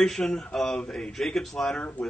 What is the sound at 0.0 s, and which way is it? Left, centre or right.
Speech, centre.